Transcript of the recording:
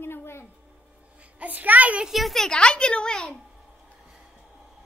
Gonna win. Subscribe if you think I'm gonna win.